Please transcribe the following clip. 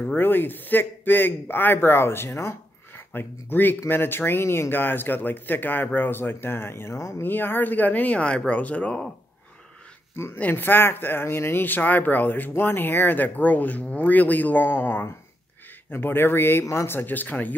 Really thick, big eyebrows, you know? Like Greek Mediterranean guys got like thick eyebrows like that, you know? Me, I hardly got any eyebrows at all. In fact, I mean, in each eyebrow, there's one hair that grows really long. And about every 8 months, I just kind of